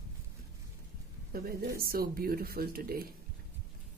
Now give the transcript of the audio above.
The weather is so beautiful today.